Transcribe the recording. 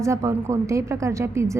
आज आपण कोणत्याही प्रकारच्या पिझ्झा.